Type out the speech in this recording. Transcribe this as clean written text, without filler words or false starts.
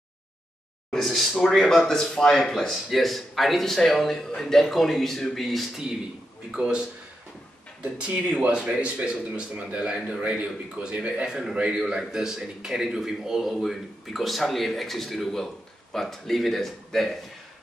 There's a story about this fireplace. Yes, I need to say only in that corner used to be his TV, because the TV was very special to Mr. Mandela, and the radio, because he had an FM radio like this and he carried with him all over, because suddenly he have access to the world. But leave it as there.